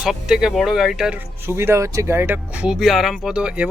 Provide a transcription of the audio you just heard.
সব থেকে বড় গাড়িটার সুবিধা হচ্ছে গাড়িটা খুবই আরামপ্রদ। এবং